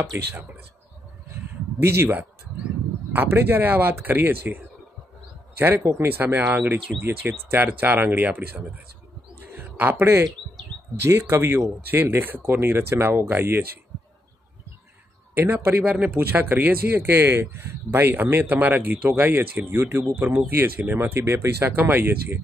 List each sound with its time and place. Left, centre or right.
0.3 s speech: right
1.3 s a sound: right
3.1 s speech: right
5.6 s speech: right
6.1 s speech: right
9.4 s a sound: right
11.1 s speech: right
15.3 s speech: right
15.8 s speech: centre; by 20.0 s right
20.0 s speech: right